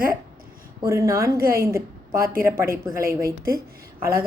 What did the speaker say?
ஒரு 4-5 பாத்திர படைப்புகளை வைத்து அழகாக.